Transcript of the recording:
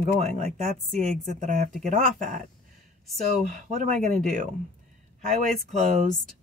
Going. Like, that's the exit that I have to get off at. So what am I going to do? Highway's closed.